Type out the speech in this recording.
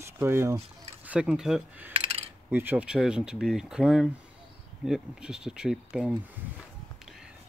Spray our second coat, which I've chosen to be chrome. Yep, just a cheap.